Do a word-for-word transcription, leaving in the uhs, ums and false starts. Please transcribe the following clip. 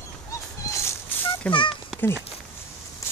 Come here, come here.